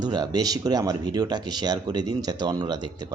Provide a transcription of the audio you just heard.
বন্ধুরা, বেশি করে আমার ভিডিওটাকে শেয়ার করে দিন যাতে অন্যরা দেখতে পারে।